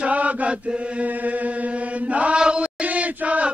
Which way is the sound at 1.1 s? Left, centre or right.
Right.